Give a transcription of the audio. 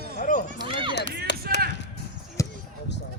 Молодец.